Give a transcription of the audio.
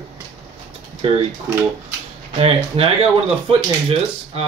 Very cool. All right, now I got one of the Foot Ninjas.